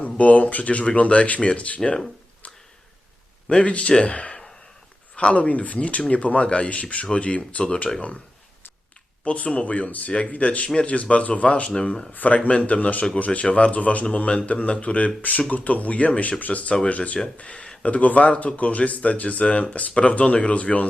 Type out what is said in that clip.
Bo przecież wygląda jak śmierć, nie? No i widzicie, Halloween w niczym nie pomaga, jeśli przychodzi co do czego. Podsumowując, jak widać, śmierć jest bardzo ważnym fragmentem naszego życia, bardzo ważnym momentem, na który przygotowujemy się przez całe życie. Dlatego warto korzystać ze sprawdzonych rozwiązań.